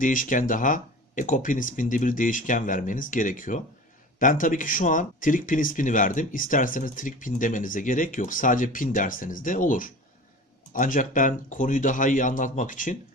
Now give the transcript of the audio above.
Değişken daha, echo pin isminde bir değişken vermeniz gerekiyor. Ben tabii ki şu an trig pin ismini verdim. İsterseniz trig pin demenize gerek yok. Sadece pin derseniz de olur. Ancak ben konuyu daha iyi anlatmak için